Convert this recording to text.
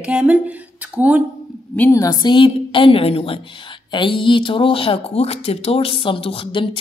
كامل تكون من نصيب العنوان. عييت روحك وكتبت ورسمت وخدمت.